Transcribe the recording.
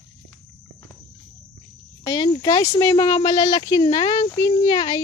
Ayan guys, may mga malalaki ng pinya.